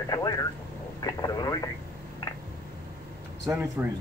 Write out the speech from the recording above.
Catch you later. K7OEG. 73 is.